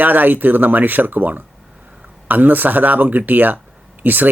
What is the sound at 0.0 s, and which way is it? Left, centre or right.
Speech, right.